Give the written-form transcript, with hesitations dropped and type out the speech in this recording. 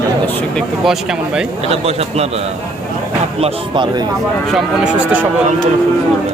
দর্শক দেখতে, বয়স কেমন ভাই? এটা বয়স আপনার 8 মাস পার হয়ে গেছে। সম্পূর্ণ সুস্থ সবল? সম্পূর্ণ সুস্থ।